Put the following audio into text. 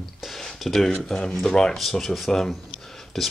To do the right sort of